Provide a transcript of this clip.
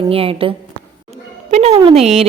ഭംഗിയായിട്ട്. പിന്നെ നമ്മൾ നേരെ